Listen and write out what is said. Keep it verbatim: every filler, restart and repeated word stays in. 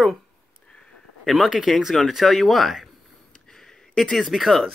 And Monkey King's going to tell you why. It is because.